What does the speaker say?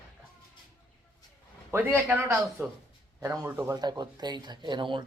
ওইদিকে কেন টানছো? এরম উল্টো পাল্টা করতেই থাকে, এরম।